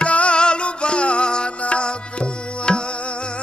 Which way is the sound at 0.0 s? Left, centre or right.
Left.